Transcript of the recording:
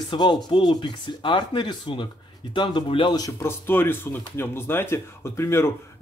Рисовал полупиксель-артный рисунок, и там добавлял еще простой рисунок в нем. Ну, знаете, вот, к примеру,